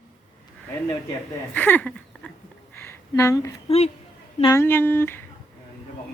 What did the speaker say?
เฮ้ยเดี๋ยวเจ็บด้วย นางเฮ้ยนางยัง จะบอก